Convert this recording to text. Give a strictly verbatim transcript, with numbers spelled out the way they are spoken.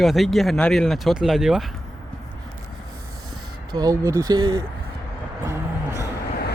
થઈ ગયા છે, નારિયેલના છોતલા જેવા. તો આવું બધું છે.